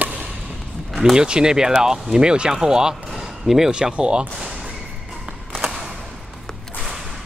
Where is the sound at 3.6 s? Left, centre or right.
Right.